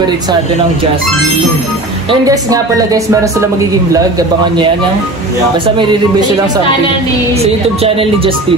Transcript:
Sa atin ng Just Be. Ayun guys, nga pala guys, meron sila magiging vlog. Abangan niyo yan. Yeah. Basta may re-review silang something. Sa YouTube channel ni Just Be.